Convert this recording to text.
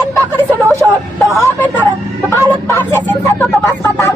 Back resolution to open the ballot boxes in Santo Tomas, Batangas.